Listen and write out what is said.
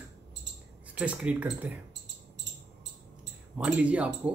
Stress create करते हैं। मान लीजिए आपको।